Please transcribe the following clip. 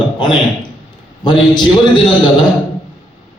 అవునయ్యా. మరి చివరి దినం కదా.